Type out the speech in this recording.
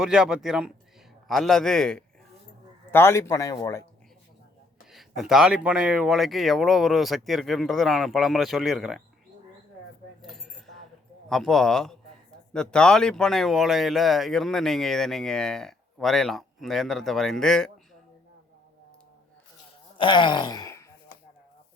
ஊர்ஜா பத்திரம் அல்லது தாலிப்பனை ஓலை. இந்த தாலிப்பனை ஓலைக்கு எவ்வளோ ஒரு சக்தி இருக்குன்றது நான் பலமுறை சொல்லியிருக்கிறேன். அப்போது இந்த தாலிப்பனை ஓலையில் இருந்து நீங்கள் இதை நீங்கள் வரையலாம். இந்த இயந்திரத்தை வரைந்து.